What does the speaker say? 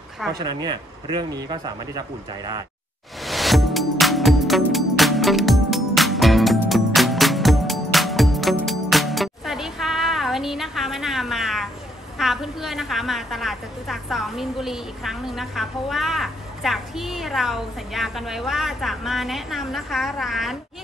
ค่ะ เพราะฉะนั้นเนี่ยเรื่องนี้ก็สามารถที่จะอุ่นใจได้ สวัสดีค่ะ วันนี้นะคะมะนาวมาพาเพื่อนๆนะคะ มาตลาดจตุจักร2มีนบุรีอีกครั้งหนึ่งนะคะ เพราะว่าจากที่เราสัญญากันไว้ว่าจะมาแนะนำนะคะร้านที่